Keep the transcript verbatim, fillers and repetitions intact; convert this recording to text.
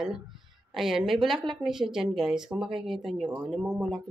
Ayan, may bulaklak na siya dyan guys. Kung makikita nyo, oh, namumulaklak.